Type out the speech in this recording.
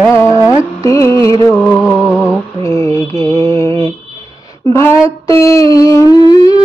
ಶಕ್ತಿ ರೂಪೆಗೆ ಭಕ್ತಿಯಿಂದ.